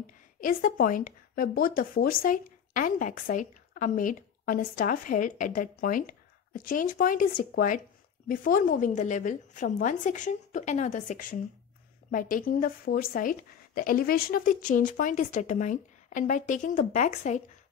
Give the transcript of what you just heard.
Is the point where both the foresight and backsight are made on a staff held at that point. A change point is required before moving the level from one section to another section. By taking the foresight, the elevation of the change point is determined, and by taking the backsight,